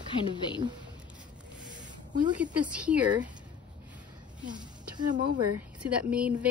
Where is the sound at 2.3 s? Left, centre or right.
Centre.